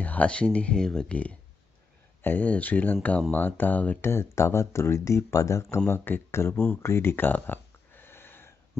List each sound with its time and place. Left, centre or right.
0.0 s speech: left
0.7 s speech: centre
1.1 s speech: left
4.0 s speech: left
5.9 s speech: left
7.3 s a sound: left